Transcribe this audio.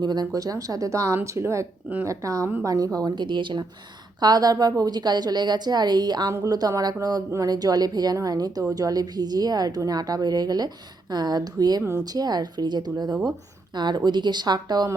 নিবেদন করেছিলাম। সাথে তো আম ছিল, একটা আম বানিয়ে ভগবানকে দিয়েছিলাম। খাওয়া দাওয়ার পর প্রভুজি কাজে চলে গেছে। আর এই আমগুলো তো আমার এখনও মানে জলে ভেজানো হয়নি, তো জলে ভিজিয়ে আর একটুখানি আটা বেরোয় গেলে ধুয়ে মুছে আর ফ্রিজে তুলে দেবো। আর ওইদিকে শাকটাও।